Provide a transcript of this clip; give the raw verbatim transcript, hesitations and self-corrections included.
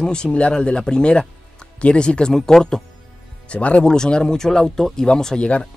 Muy similar al de la primera. Quiere decir que es muy corto. Se va a revolucionar mucho el auto y vamos a llegar.